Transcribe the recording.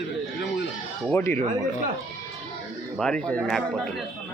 1.23. భారీ సైజు మేకపోతులు.